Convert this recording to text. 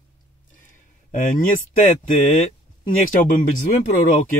Niestety, nie chciałbym być złym prorokiem.